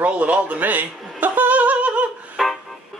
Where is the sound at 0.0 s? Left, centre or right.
Right.